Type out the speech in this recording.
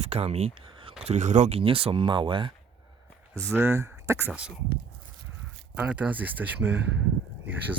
Których rogi nie są małe, z Teksasu. Ale teraz jesteśmy, niech ja się